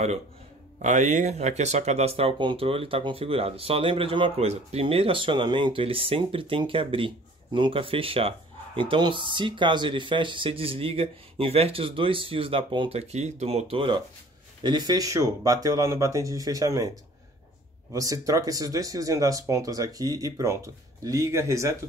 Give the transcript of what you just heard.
Parou. Aí, aqui é só cadastrar o controle, está configurado. Só lembra de uma coisa, primeiro acionamento ele sempre tem que abrir, nunca fechar. Então, se caso ele feche, você desliga, inverte os dois fios da ponta aqui do motor, ó. Ele fechou, bateu lá no batente de fechamento. Você troca esses dois fiozinhos das pontas aqui e pronto. Liga, reseta o